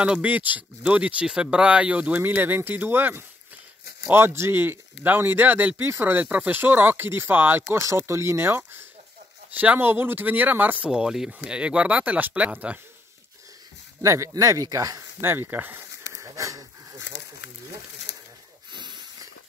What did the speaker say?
Beach, 12 febbraio 2022. Oggi, da un'idea del piffero del professor Occhi di Falco, sottolineo, siamo voluti venire a Marzuoli e guardate la splendida. Nevica, nevica.